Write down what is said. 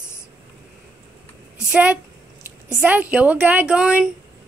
Is that yellow guy going?